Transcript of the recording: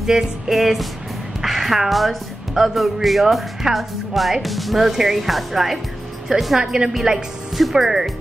This is a house of a real housewife, military housewife. So it's not gonna be like super